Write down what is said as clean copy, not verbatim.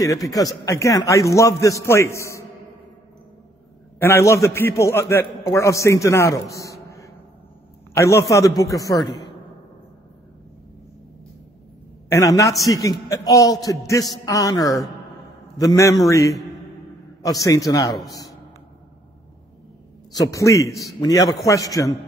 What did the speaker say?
It because, again, I love this place. And I love the people that were of St. Donatus. I love Father Buccafurni. And I'm not seeking at all to dishonor the memory of St. Donatus. So please, when you have a question,